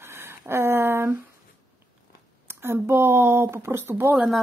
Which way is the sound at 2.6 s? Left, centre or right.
Right.